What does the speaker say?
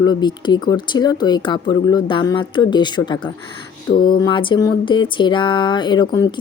বিক্রি করছিল। তো এই কাপড়গুলোর দাম মাত্র 150 টাকা। তো মাঝে মধ্যে ছেঁড়া এরকম।